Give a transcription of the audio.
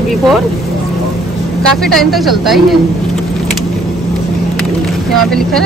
Before. काफी time तक चलता है ये। यहाँ पे लिखा है ना।